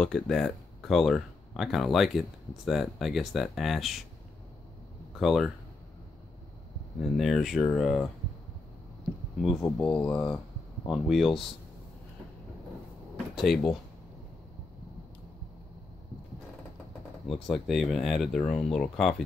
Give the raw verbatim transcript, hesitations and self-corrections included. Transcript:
Look at that color. I kinda like it. It's that, I guess, that ash color. And then there's your uh, movable uh, on wheels table. Looks like they even added their own little coffee.